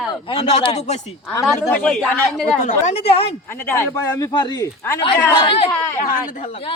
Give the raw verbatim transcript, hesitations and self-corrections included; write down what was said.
আমরা এত দুঃখ পাইছি। আমরা তো কইছি, আইনে দেখান। আইনে দেখান। আরে ভাই, আমি পারি। আনে দেখান। আনে দেখান।